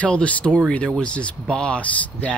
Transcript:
Tell the story, there was this boss that